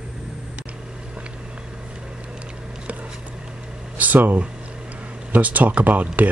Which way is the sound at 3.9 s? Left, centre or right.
Right.